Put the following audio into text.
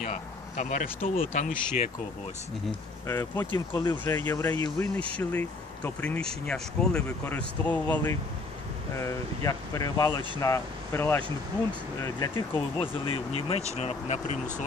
Там арештовували там іще когось. Потім, коли вже євреї винищили, то приміщення школи використовували як перевалочний пункт для тих, кого вивозили в Німеччину на примусове.